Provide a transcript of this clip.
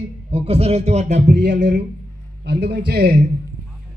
ఒక్కసారి వెళ్తే వారు డబ్బులు ఇవ్వలేరు. అందుగురించే.